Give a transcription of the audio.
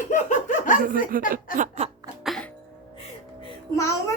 Mau.